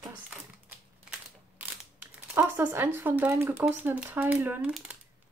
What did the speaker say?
Das denn? Ach, ist das eins von deinen gegossenen Teilen?